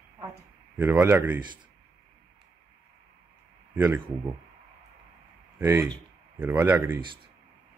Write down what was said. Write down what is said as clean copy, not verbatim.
Ajde. Jel valja grist? Je li Hugo? Ej, jel valja grist?